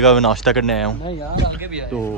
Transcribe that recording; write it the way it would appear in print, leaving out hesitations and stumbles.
मैं नाश्ता करने आया हूँ। नहीं यार, आगे भी। तो।